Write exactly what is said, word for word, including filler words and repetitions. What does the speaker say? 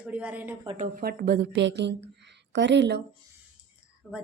થોડી વાર એને ફટોફટ બધું પેકિંગ કરી લઉં.